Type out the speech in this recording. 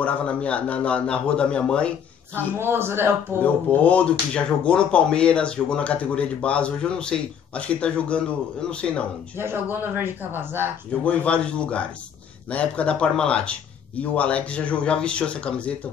Morava na rua da minha mãe. Famoso Leopoldo. Leopoldo, que já jogou no Palmeiras, jogou na categoria de base. Hoje eu não sei, acho que ele tá jogando, eu não sei na onde. Já jogou no Verde Kawasaki. Jogou em vários lugares. Na época da Parmalat. E o Alex já vestiu essa camiseta.